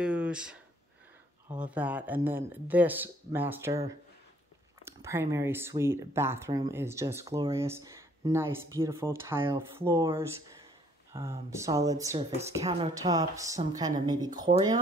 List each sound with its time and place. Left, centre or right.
0.0 s speech: centre
12.4 s speech: right
12.9 s speech: centre